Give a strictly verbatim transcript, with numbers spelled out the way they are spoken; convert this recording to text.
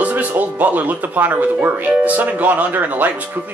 Elizabeth's old butler looked upon her with worry. The sun had gone under and the light was quickly